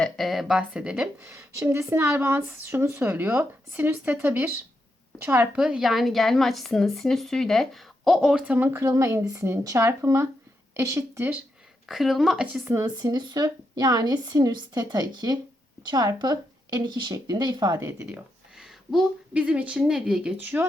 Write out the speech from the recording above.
Bahsedelim. Şimdi Snell bağıntısı şunu söylüyor. Sinüs teta 1 çarpı, yani gelme açısının sinüsüyle o ortamın kırılma indisinin çarpımı eşittir. Kırılma açısının sinüsü, yani sinüs teta 2 çarpı N2 şeklinde ifade ediliyor. Bu bizim için ne diye geçiyor?